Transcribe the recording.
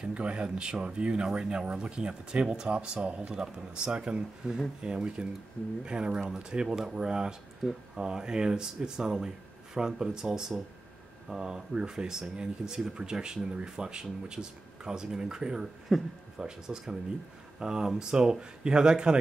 Can go ahead and show a view. Now, right now we're looking at the tabletop, so I'll hold it up in a second, and we can pan around the table that we're at. And it's not only front, but it's also rear facing, and you can see the projection and the reflection, which is causing an greater reflection. So that's kind of neat. So you have that kind of